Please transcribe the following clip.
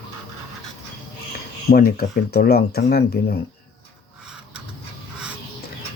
ม้วนนี้ก็เป็นตัวรองทั้งนั้นพี่น้อง